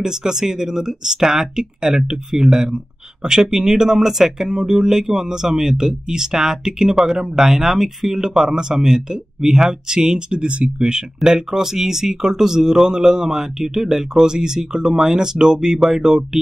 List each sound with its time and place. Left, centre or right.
0.0 s speech: centre